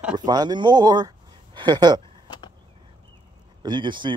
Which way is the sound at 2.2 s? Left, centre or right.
Centre.